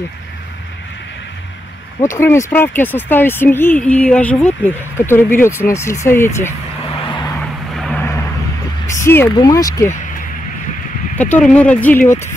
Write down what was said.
Вот кроме справки о составе семьи и о животных, которые берется на сельсовете, все бумажки, которые мы родили вот.